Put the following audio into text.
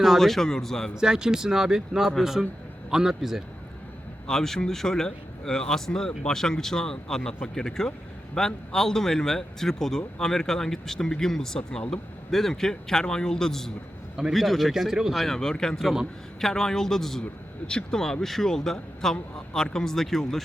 Abi? Ulaşamıyoruz abi. Sen kimsin abi? Ne yapıyorsun? Anlat bize. Abi şimdi şöyle aslında başlangıcını anlatmak gerekiyor. Ben aldım elime tripodu. Amerika'dan gitmiştim, bir gimbal satın aldım. Dedim ki kervan yolda düzülür. Video Amerika Work and Travel için. Aynen, work and travel. Tamam. Kervan yolda düzülür. Çıktım abi şu yolda, tam arkamızdaki yolda.